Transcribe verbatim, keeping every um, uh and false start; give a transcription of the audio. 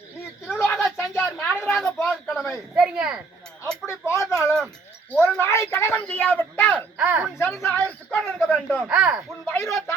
நீ திருலோக சஞ்சார் நாரதராக போக கடமை. சரிங்க. அப்படி போனாலும் ஒரு நாளை கலகம் செய்யாவிட்டால் ஆ. உன் சரசு ஆயிரம் சுக்கன் இருக்க வேண்டும். ஆ. உன் வயிறோ.